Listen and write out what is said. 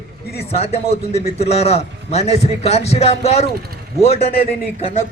ఇది సాధ్యమవుతుంది మిత్రులారా. మాన్యశ్రీ కాన్షీరామ్ గారు ఓటు అనేది నీ కన్న.